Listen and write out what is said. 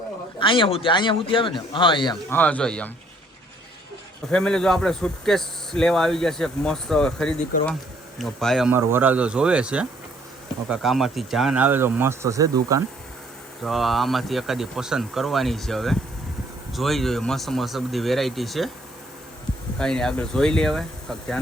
અહીંયા સુધી, અહીંયા સુધી આવે ને. હા, એમ. હા, જોઈએ એમ. ફેમિલી, જો આપણે સુટકેસ લેવા આવી ગયા છે એક મસ્ત ખરીદી કરવા. તો ભાઈ અમારો વરાજો જોવે છે. કાંક આમાંથી જાન આવે તો મસ્ત છે દુકાન. તો આમાંથી એકાદી પસંદ કરવાની છે. હવે જોઈ જોઈએ, મસ્ત મસ્ત બધી વેરાયટી છે. કાંઈ નહીં, આગળ જોઈ લે હવે કાંઈક ધ્યાન.